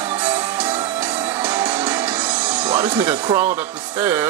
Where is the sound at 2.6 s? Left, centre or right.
Centre.